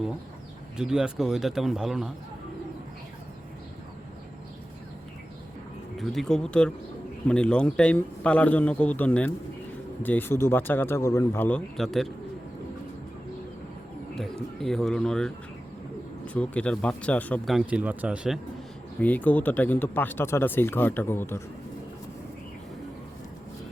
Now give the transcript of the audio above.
যদিও আজকে ওয়েদার তেমন ভালো না। যদি কবুতর মানে লং টাইম পালার জন্য কবুতর নেন, যে শুধু বাচ্চা কাচ্চা করবেন ভালো জাতের। দেখেন এ হলো নরের চোখ, এটার বাচ্চা সব গাংচিল বাচ্চা আসে। এই কবুতরটা কিন্তু 5টা 6টা সেল খাওয়া একটা কবুতর।